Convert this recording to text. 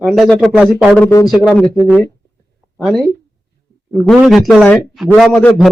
अंड्याच्या ट्रफलाची पावडर 200 ग्राम घेतलेली आहे आणि गुळ घेतलेला आहे. गुळामध्ये.